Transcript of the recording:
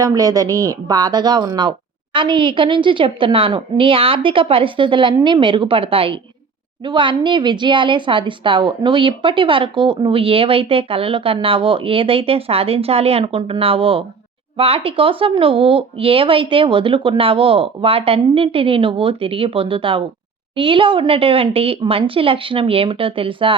లేదని బాధగా ఉన్నావు. కానీ ఇక నుంచి చెప్తున్నాను, నీ ఆర్థిక పరిస్థితులన్నీ మెరుగుపడతాయి. నువ్వు అన్ని విజయాలే సాధిస్తావు. నువ్వు ఇప్పటి వరకు నువ్వు ఏవైతే కలలు కన్నావో, ఏదైతే సాధించాలి అనుకుంటున్నావో, వాటి కోసం నువ్వు ఏవైతే వదులుకున్నావో వాటన్నింటినీ నువ్వు తిరిగి పొందుతావు. నీలో ఉన్నటువంటి మంచి లక్షణం ఏమిటో తెలుసా?